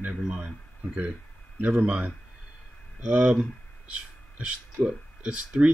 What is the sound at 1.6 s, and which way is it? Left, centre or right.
Speech, right.